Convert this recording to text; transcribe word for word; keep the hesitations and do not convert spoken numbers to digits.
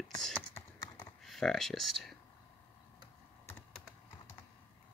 It's fascist.